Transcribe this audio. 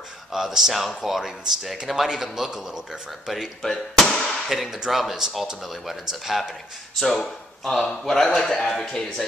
the sound quality of the stick, and it might even look a little different, but hitting the drum is ultimately what ends up happening. So what I like to advocate is that